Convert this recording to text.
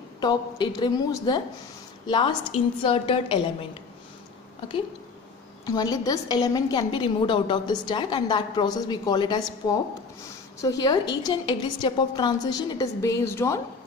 Top, it removes the last inserted element. Okay, only this element can be removed out of the stack, and that process we call it as pop. So here each and every step of transition, it is based on